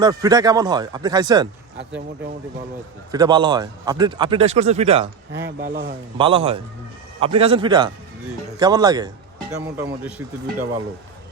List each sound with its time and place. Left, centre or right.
0.0 s a man's voice: centre
3.1 s a man's voice: centre
5.3 s speech: right
6.1 s a man's voice: centre